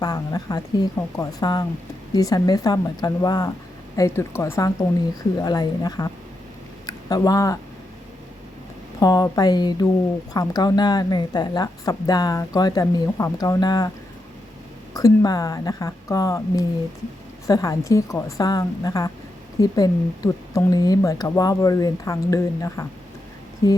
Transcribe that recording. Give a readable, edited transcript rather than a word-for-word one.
ต่างๆนะคะ ที่เขาก่อสร้างดิฉันไม่ทราบเหมือนกันว่าไอจุดก่อสร้างตรงนี้คืออะไรนะคะ แต่ว่า พอไปดูความก้าวหน้าในแต่ละสัปดาห์ก็จะมีความก้าวหน้า ขึ้นมานะคะ ก็มี สถานที่ก่อสร้างนะคะ ที่เป็นจุดตรงนี้เหมือนกับว่าบริเวณทางเดินนะคะ ที่